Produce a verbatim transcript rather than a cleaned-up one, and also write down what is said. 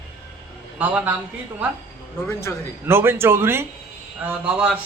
বাবার নাম কি তোমার? নবীন চৌধুরী। নবীন চৌধুরী। আহ, বাবার।